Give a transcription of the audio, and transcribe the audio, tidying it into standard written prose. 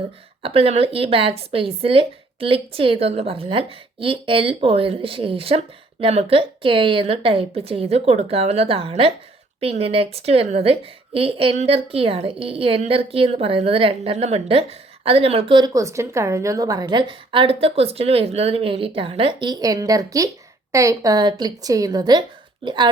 അപ്പോൾ നമ്മൾ ഈ ബാക്ക് സ്പേസിൽ ക്ലിക്ക് ചെയ്തെന്ന് പറഞ്ഞാൽ ഈ എൽ പോയതിന് ശേഷം നമുക്ക് കെ എന്ന് ടൈപ്പ് ചെയ്ത് കൊടുക്കാവുന്നതാണ്. പിന്നെ നെക്സ്റ്റ് വരുന്നത് ഈ എന്റർ കീ ആണ്. ഈ എന്റർ കീ എന്ന് പറയുന്നത് രണ്ടെണ്ണമുണ്ട്. അത് നമ്മൾക്ക് ഒരു ക്വസ്റ്റ്യൻ കഴിഞ്ഞെന്ന് പറഞ്ഞാൽ അടുത്ത ക്വസ്റ്റ്യൻ വരുന്നതിന് വേണ്ടിയിട്ടാണ് ഈ enter key click ചെയ്യുന്നത്.